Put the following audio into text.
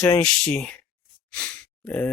Części.